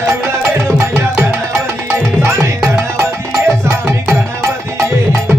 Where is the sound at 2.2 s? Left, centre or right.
Right.